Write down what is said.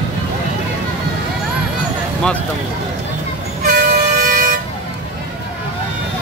मस्त मूर्ती आहे.